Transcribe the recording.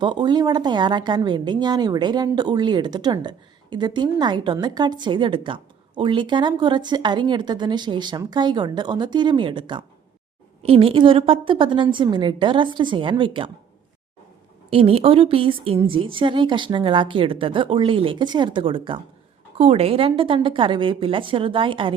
അപ്പോൾ ഉള്ളിവട തയ്യാറാക്കാൻ വേണ്ടി ഞാനിവിടെ 2 ഉള്ളി എടുത്തിട്ടുണ്ട്. ഇത് തിന്നായിട്ടൊന്ന് കട്ട് ചെയ്തെടുക്കാം. ഉള്ളി കനം കുറച്ച് അരിഞ്ഞെടുത്തതിന് ശേഷം കൈകൊണ്ട് ഒന്ന് തിരുമിയെടുക്കാം. ഇനി ഇതൊരു 10-15 മിനിറ്റ് റെസ്റ്റ് ചെയ്യാൻ വെക്കാം. ഇനി ഒരു പീസ് ഇഞ്ചി ചെറിയ കഷ്ണങ്ങളാക്കി എടുത്തത് ഉള്ളിയിലേക്ക് ചേർത്ത് കൊടുക്കാം. കൂടെ 2 തണ്ട് കറിവേപ്പില ചെറുതായി.